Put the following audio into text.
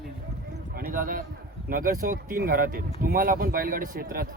आणि दादा, नगरसेवक तीन घरात आहेत, तुम्हाला पण बैलगाडी क्षेत्रात.